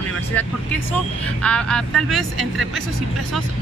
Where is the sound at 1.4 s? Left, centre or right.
Centre.